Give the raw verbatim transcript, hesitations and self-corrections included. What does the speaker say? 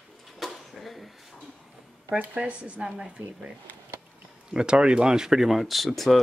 Sure. Breakfast is not my favorite. It's already lunch, pretty much. It's a.